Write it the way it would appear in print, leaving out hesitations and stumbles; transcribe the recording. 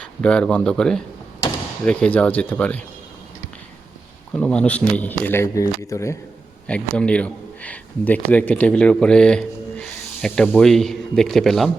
Drawer বন্ধ করে রেখে যাওয়া যেতে পারে। কোনো মানুষ নেই এই লাইব্রেরির ভিতরে, একদম নীরব। দেখতে দেখতে টেবিলের উপরে একটা বই দেখতে পেলাম।